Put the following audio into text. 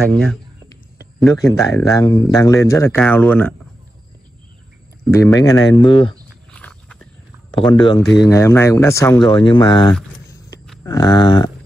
Thanh nhá. Nước hiện tại đang lên rất là cao luôn ạ. Vì mấy ngày nay mưa. Và con đường thì ngày hôm nay cũng đã xong rồi, nhưng mà.